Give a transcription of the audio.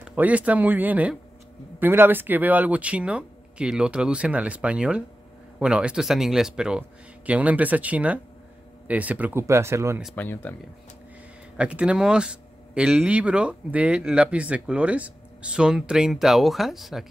Oye, está muy bien, ¿eh? Primera vez que veo algo chino que lo traducen al español. Bueno, esto está en inglés, pero que una empresa china se preocupe de hacerlo en español también. Aquí tenemos el libro de lápiz de colores. Son 30 hojas. Aquí.